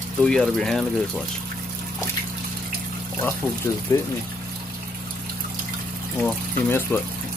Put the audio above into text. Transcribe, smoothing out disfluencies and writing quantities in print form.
Threw you out of your hand. Look at this, watch. Waffle just bit me. Well, he missed, but.